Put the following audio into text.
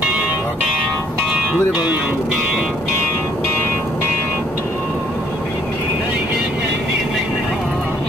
குதிரை.